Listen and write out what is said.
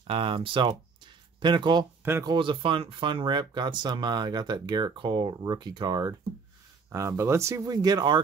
So Pinnacle was a fun rip. Got some, got that Gerrit Cole rookie card. But let's see if we can get our